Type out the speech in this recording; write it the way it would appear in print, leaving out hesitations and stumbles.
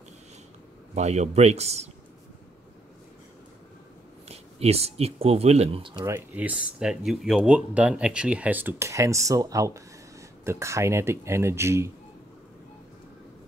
by your brakes is equivalent, all right, is that your work done actually has to cancel out the kinetic energy.